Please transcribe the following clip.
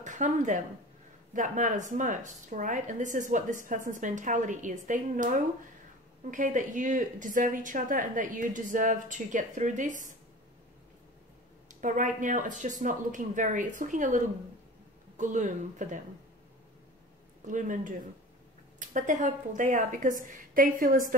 Overcome them that matters most, right? And this is what this person's mentality is. They know, okay, that you deserve each other and that you deserve to get through this. But right now, it's just not looking very, it's looking a little gloom for them. Gloom and doom. But they're hopeful, they are, because they feel as though